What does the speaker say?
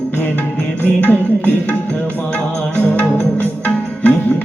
എന്നെ നിനക്കിഷ്ടമാണോ?